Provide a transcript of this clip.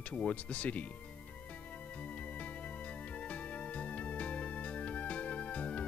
Towards the city.